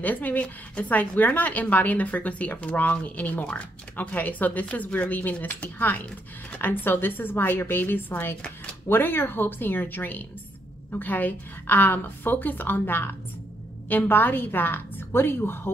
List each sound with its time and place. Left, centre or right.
0.0 s a woman's voice: left